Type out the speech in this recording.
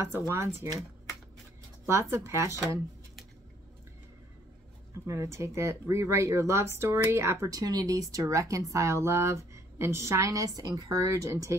Lots of wands here. Lots of passion. I'm going to take that. Rewrite your love story, opportunities to reconcile love, and shyness, encourage, and take.